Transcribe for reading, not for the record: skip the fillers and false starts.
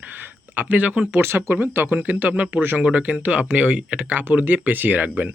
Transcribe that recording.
আপনি যখন প্রস্রাব করবেন তখন কিন্তু আপনার পুরুষাঙ্গটা কিন্তু আপনি ওই একটা কাপড় দিয়ে পেঁচিয়ে রাখবেন।